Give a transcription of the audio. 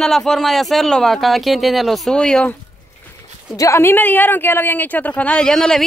La forma de hacerlo, va, cada quien tiene lo suyo. A mí me dijeron que ya lo habían hecho otros canales, ya no le vi.